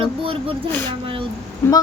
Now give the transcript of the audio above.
Bore bore झालं आम्हाला. मग.